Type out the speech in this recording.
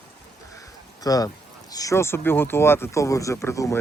Так, що собі готувати, то ви вже придумаєте.